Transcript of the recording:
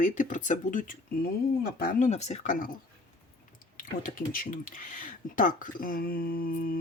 Про це будуть, ну, напевно, на всіх каналах. Отаким чином. Так.